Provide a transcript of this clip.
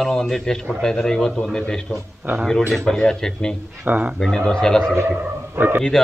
ಒಂದೇ ಟೇಸ್ಟ್ ಕೊಡ್ತಾ ಇದ್ದಾರೆ, ಇವತ್ತು ಒಂದೇ ಟೇಸ್ಟು. ಈರುಳ್ಳಿ ಪಲ್ಯ, ಚಟ್ನಿ, ಬೆಣ್ಣೆ ದೋಸೆ ಎಲ್ಲ ಸಿಗುತ್ತೆ. ಇದು.